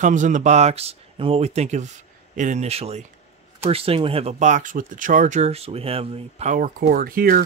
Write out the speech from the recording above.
Comes in the box and what we think of it initially. First thing, we have a box with the charger, so we have the power cord here.